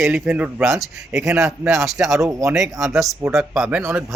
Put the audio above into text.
Elephant road branch. এখানে আপনি আসলে আরও অনেক আদার্স প্রোডাক্ট পাবেন, অনেক।